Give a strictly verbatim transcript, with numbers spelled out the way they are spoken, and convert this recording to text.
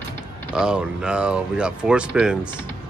Oh no, we got four spins.